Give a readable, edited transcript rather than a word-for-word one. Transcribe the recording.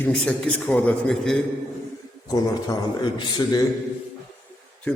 28 kvadrat metr qonaq otağının ölçüsüdür. Bütün.